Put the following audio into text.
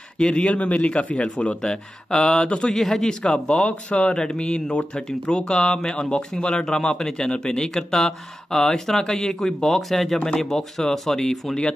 ये रियल में मेरे लिए काफ़ी हेल्पफुल होता है। दोस्तों ये है जी इसका box Redmi Note 13 Pro का। मैं अनबॉक्सिंग वाला ड्रामा अपने चैनल पे नहीं करता। इस तरह का ये कोई बॉक्स है। जब मैंने box sorry phone लिया।